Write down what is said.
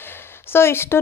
So ಇಷ್ಟು.